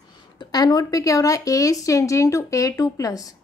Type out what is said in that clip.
तो एनोड पे क्या हो रहा है, A is changing to A2+।